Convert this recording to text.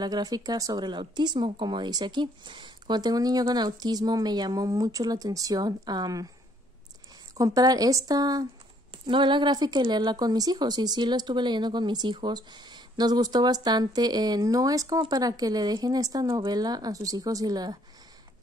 Gráfica sobre el autismo, como dice aquí. Como tengo un niño con autismo, me llamó mucho la atención comprar esta novela gráfica y leerla con mis hijos. Y sí la estuve leyendo con mis hijos. Nos gustó bastante. No es como para que le dejen esta novela a sus hijos y la